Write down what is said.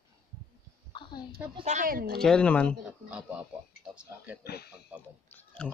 Okay. Tapos Kakayanin naman. Carry naman. Apo, apo. Tapos akit ulit pagpabalik.